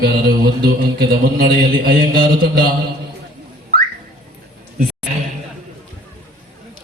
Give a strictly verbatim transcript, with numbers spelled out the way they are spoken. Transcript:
ಒಂದು ಅಂಕದ ಮುನ್ನಡೆಯಲ್ಲಿ ಅಯ್ಯಂಗಾರು ತಂಡ.